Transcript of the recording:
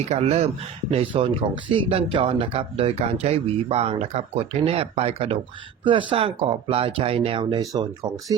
การเริ่มในโซนของซีกด้านจรนะครับ โดยการใช้หวีบางนะครับ กดให้แนบปลายกระดก เพื่อสร้างกรอบลายชายแนวในโซนของซีก